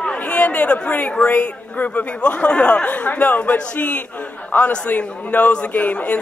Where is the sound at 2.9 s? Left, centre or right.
Left.